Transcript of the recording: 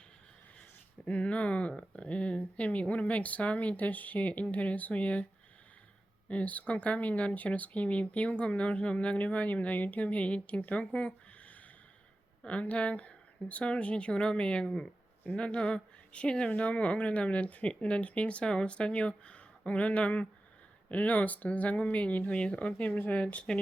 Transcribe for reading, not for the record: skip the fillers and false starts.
No, tymi urbexami też się interesuję, skokami narciarskimi, piłką nożną, nagrywaniem na YouTubie i TikToku. A tak, co w życiu robię, jak no to siedzę w domu, oglądam Netflixa, ostatnio oglądam Lost, Zagubieni, to jest o tym, że